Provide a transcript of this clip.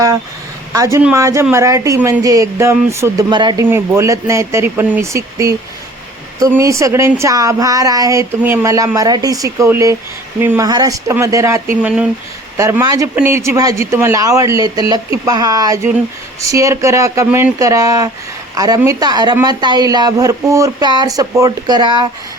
अजून माझं मराठी म्हणजे एकदम शुद्ध मराठी मी बोलत नाही, तरी पण मी शिकते. तुम्ही सगळ्यांचा आभार आहे, तुम्ही मला मराठी शिकवले. मी महाराष्ट्रामध्ये राहते म्हणून. तर माझी पनीरची भाजी तुम्हाला आवडले तर नक्की पहा, अजून शेअर करा, कमेंट करा. रमाताईला भरपूर प्यार सपोर्ट करा.